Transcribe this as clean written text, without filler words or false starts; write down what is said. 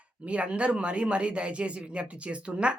మీరందరూ మరీ మరీ దయచేసి విజ్ఞప్తి చేస్తున్నా.